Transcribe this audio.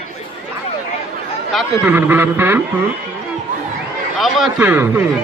কাকে দেবেন গোলাপ ফুল? আমাকে।